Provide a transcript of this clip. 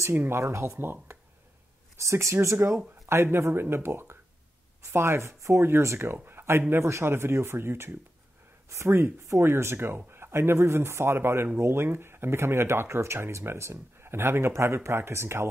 Seen Modern Health Monk. 6 years ago, I had never written a book. 5, 4 years ago, I'd never shot a video for YouTube. 3, 4 years ago, I never even thought about enrolling and becoming a doctor of Chinese medicine and having a private practice in California.